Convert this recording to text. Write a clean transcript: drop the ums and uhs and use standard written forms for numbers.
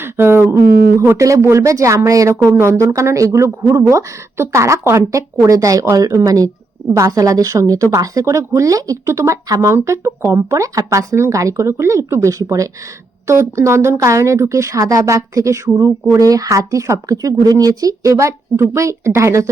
হোটেলে বলবে যে আমরা এরকম নন্দনকানন এগুলো ঘুরবো, তো তারা কন্ট্যাক্ট করে দেয় মানে বাসওয়ালাদের সঙ্গে। তো বাসে করে ঘুরলে একটু তোমার অ্যামাউন্টটা একটু কম পড়ে, আর পার্সোনাল গাড়ি করে ঘুরলে একটু বেশি পড়ে। তো নন্দনকাননে ঢুকে সাদা বাঘ থেকে শুরু করে হাতি সবকিছু ঘুরে নিয়েছি। এবার ঢুকবে ডাইনোসর।